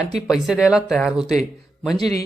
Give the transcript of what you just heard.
आणि ती पैसे द्यायला तयार होते. मंजिरी.